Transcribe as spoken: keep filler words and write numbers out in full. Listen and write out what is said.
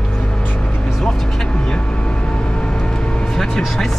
Die Typ geht mir so auf die Ketten hier. Fährt hier ein scheiß